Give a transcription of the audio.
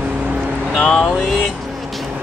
Nollie.